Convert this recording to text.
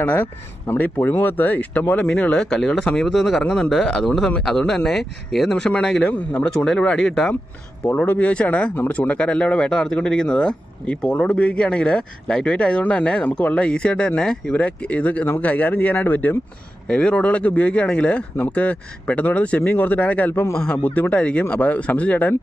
നമ്മുടെ ഈ പൊഴിമുഖത്ത് ഇഷ്ടംപോലെ മീനുകൾ കല്ലുകളുടെ സമീപത്ത് നിന്ന് കറങ്ങുന്നുണ്ട്. അതുകൊണ്ട് തന്നെ ഏത് നിമിഷം വേണമെങ്കിലും നമ്മുടെ ചൂണ്ടയിലൂടെ അടി കിട്ടാം. പോളോട് ഉപയോഗിച്ചാണ് നമ്മുടെ ചൂണ്ടക്കാരെല്ലാം ഇവിടെ വേട്ട നടത്തിക്കൊണ്ടിരിക്കുന്നത്. ഈ പോളോട് ഉപയോഗിക്കുകയാണെങ്കിൽ ലൈറ്റ് വെയിറ്റ് ആയതുകൊണ്ട് തന്നെ നമുക്ക് വളരെ ഈസി ആയിട്ട് തന്നെ ഇവരെ ഇത് നമുക്ക് കൈകാര്യം ചെയ്യാനായിട്ട് പറ്റും. ഹെവി റോഡുകളൊക്കെ ഉപയോഗിക്കുകയാണെങ്കിൽ നമുക്ക് പെട്ടെന്ന് പെട്ടെന്ന് ചെമ്മീൻ കോർത്തിടാനൊക്കെ അല്പം ബുദ്ധിമുട്ടായിരിക്കും. അപ്പോൾ ശംസു ചേട്ടൻ.